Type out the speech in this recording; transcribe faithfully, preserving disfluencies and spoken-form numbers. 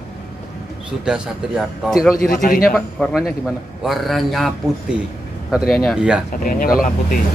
Sudah Satria tok. Kalau ciri-cirinya Pak, warnanya gimana? Warnanya putih. Satrianya? Iya. Kalau- Satrianya warna putih.